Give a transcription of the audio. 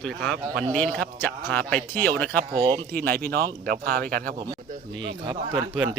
สวัสดีครับ วันนี้นะครับจะพาไปเที่ยวนะครับ ผมที่ไหนพี่น้องเดี๋ยวพาไปกันครับผมนี่ครับเพื่อนๆ